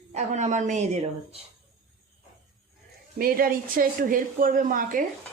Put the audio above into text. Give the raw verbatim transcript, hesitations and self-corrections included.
এখন আমার মেয়েদেরও হচ্ছে। মেয়েটার ইচ্ছা একটু হেল্প করবে মাকে।